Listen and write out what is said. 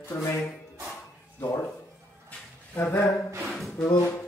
To the main door. And then we will